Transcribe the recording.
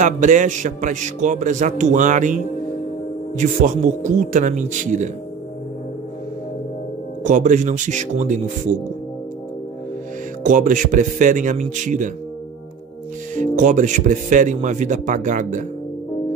Brecha para as cobras atuarem de forma oculta na mentira. Cobras não se escondem no fogo. Cobras preferem a mentira. Cobras preferem uma vida apagada.